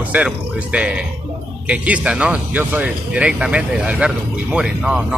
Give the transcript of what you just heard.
Ser quequista, ¿no? Yo soy directamente de Alberto Fujimori, no.